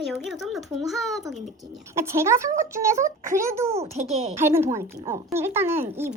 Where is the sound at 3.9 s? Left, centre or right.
Right.